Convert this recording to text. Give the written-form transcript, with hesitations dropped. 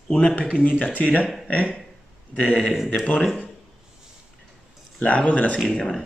Unas pequeñitas tiras de Porex, la hago de la siguiente manera.